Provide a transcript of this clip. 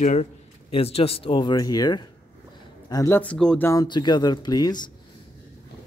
Is just over here. And let's go down together, please.